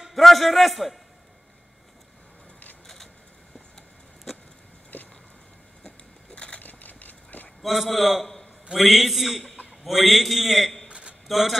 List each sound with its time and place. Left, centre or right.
0.1 s a man's voice: centre
4.9 s a sound: left
6.3 s crushing: left
6.6 s vehicle: left
7.6 s a man's voice: centre
10.9 s a sound: right
11.2 s a man's voice: centre